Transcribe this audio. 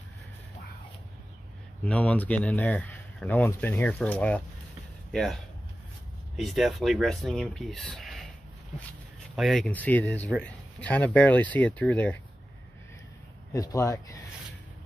Wow. No one's getting in there, or no one's been here for a while. Yeah. He's definitely resting in peace. Oh yeah, you can see it is kind of barely see it through there. His plaque.